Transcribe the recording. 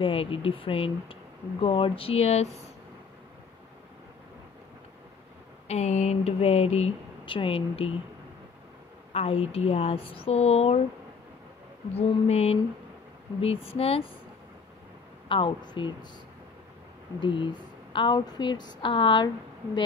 Very different, gorgeous and very trendy ideas for women business outfits. These outfits are